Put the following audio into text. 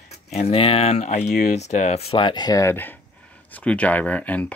And then I used a flathead screwdriver and